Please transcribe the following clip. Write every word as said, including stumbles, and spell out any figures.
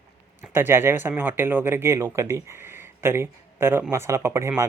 तर ज्या ज्यावेळेस आम्ही हॉटेल वगैरे गेलो कधी तरी, तर मसाला पापड हे माग.